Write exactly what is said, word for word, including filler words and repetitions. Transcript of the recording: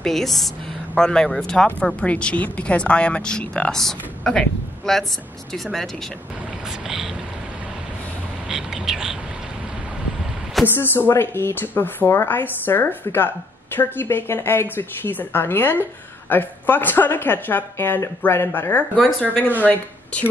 Base on my rooftop for pretty cheap because I am a cheap ass. Okay, let's do some meditation. Expand and contract. This is what I eat before I surf. We got turkey bacon eggs with cheese and onion, a fuck ton of ketchup, and bread and butter. I'm going surfing in like two